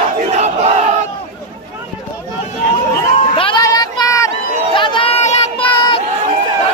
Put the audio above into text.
দাদা একবার, দাদা একবার।